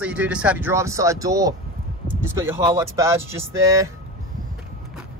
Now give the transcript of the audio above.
You do just have your driver's side door. Just got your Hilux badge just there.